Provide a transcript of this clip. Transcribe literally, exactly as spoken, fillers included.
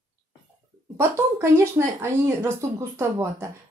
Потом, конечно, они растут густовато.